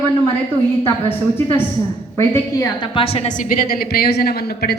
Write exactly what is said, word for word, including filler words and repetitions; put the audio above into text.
ಮರೆತು ಈ ತಪ ಉಚಿತ ಸ- ವೈದ್ಯಕೀಯ ತಪಾಸಣಾ ಶಿಬಿರದಲ್ಲಿ ಪ್ರಯೋಜನವನ್ನು ಪಡೆದು.